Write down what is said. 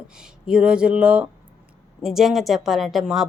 ఈ రోజుల్లో నిజంగా చెప్పాలంటే మా.